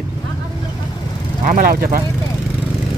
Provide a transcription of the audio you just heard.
Ah, malaut ya pa?